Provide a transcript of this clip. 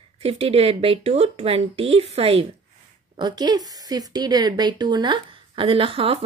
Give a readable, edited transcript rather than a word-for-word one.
50 divide by 2, 25. Okay, 50 divide by 2னா அதில் half.